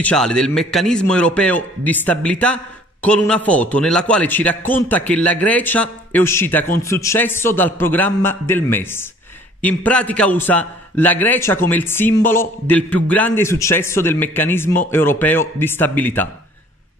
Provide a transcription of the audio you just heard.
Ufficiale del Meccanismo Europeo di Stabilità con una foto nella quale ci racconta che la Grecia è uscita con successo dal programma del MES. In pratica usa la Grecia come il simbolo del più grande successo del Meccanismo Europeo di Stabilità.